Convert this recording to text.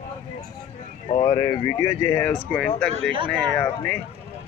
और वीडियो जो है उसको एंड तक देखना है आपने।